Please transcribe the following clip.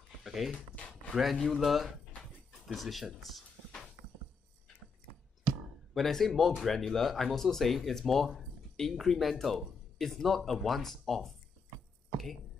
Okay, granular decisions. When I say more granular, I'm also saying it's more incremental. It's not a once-off. Okay?